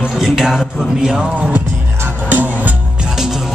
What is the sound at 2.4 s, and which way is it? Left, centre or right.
Music, right.